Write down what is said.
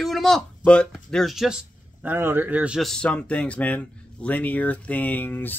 Them all. But there's just, I don't know, there's just some things, man. Linear things.